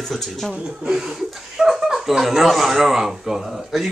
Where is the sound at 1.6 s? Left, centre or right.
Centre.